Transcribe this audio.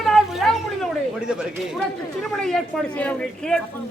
விழா முடிந்தவுடனே முடிந்த பிறகு உனக்கு திருமண ஏற்பாடு செய்ய இருக்கிறேன்.